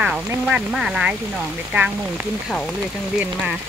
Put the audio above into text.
าวแมงวันมาหลายพี่น้อง ได้กางมุ้งกินข้าวเลยกลางเว็นมา